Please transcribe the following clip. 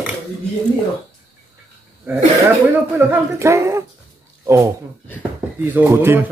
Pui lo khang te. Ồ. Kutin.